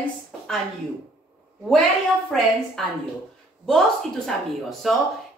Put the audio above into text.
And you. Were your friends and you. Vos y tus amigos. So,